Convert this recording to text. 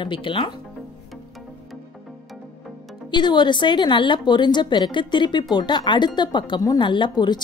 ஆரம்பிக்கலாம். இது ஒரு சைடு நல்லா பொரிஞ்ச பிறகு திருப்பி போட்டு அடுத்த பக்கமும் நல்லா பொரிச்சு.